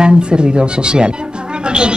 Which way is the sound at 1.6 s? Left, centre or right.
Right.